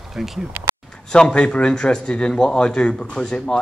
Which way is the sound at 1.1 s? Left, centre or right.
Left.